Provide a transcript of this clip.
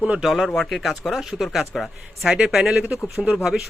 Dollar ওয়ার্কের কাজ করা, সুতোর কাজ করা। সাইডের প্যানেলে কিন্তু খুব সুন্দরভাবে।